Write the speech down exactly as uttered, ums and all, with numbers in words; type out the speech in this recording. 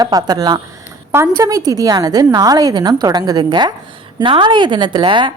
பார்த்துடலாம். பஞ்சமி திதியானது நாளைய தினம் தொடங்குதுங்க. நாளைய தினத்துல.